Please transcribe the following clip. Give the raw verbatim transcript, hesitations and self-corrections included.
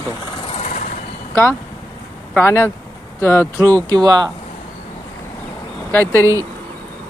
का प्राण्या थ्रू किंवा काहीतरी.